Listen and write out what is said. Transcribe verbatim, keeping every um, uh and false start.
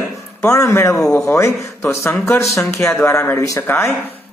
પણ મેળવવો હોય તો સંકર સંખ્યા દ્વારા મેળવી શકાય.